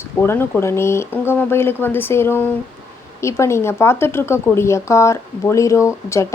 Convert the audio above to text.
உடனுக்குடனே உங்கள் மொபைலுக்கு வந்து சேரும். இப்போ நீங்கள் பார்த்துட்ருக்கக்கூடிய கார் பொலிரோ ஜெட்டா.